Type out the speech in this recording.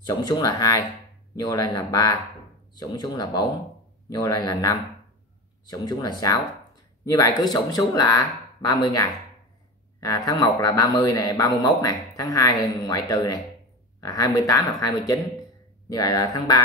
Sủng xuống là 2, nhô lên là 3, sủng xuống là 4, nhô lên là 5, sủng xuống là 6. Như vậy cứ sủng xuống là 30 ngày. Tháng 1 là 30 này, 31 này, tháng 2 thì ngoại trừ này là 28 hoặc 29. Như vậy là tháng 3.